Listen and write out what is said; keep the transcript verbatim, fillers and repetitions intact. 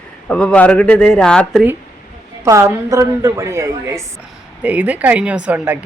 അപ്പോൾ പാറുക്കുട്ടി ഇത് രാത്രി പന്ത്രണ്ട് മണിയായി ഗൈസ്. ഇത് കഴിഞ്ഞ ദിവസം ഉണ്ടാക്കി.